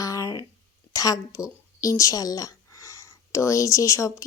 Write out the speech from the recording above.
আর থাকবো ইনশাল্লাহ। তো এই যে সব।